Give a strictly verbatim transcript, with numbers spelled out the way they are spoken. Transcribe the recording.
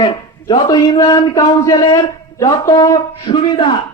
যত ইউনিয়ন কাউন্সিলের যত সুবিধা।